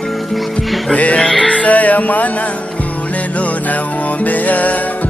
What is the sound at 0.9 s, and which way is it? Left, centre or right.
Music, left.